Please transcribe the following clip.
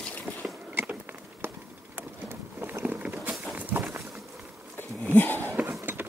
Okay.